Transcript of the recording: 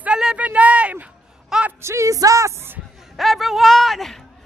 The living name of Jesus. Everyone.